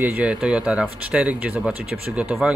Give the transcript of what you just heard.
Jedzie Toyota RAV4, gdzie zobaczycie przygotowanie.